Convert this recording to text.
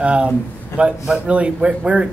But really, where it